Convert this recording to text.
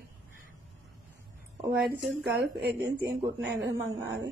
ඔව් ගල්ෆ් ඒජන්සියෙන් කුරුණෑගල මං ආවේ.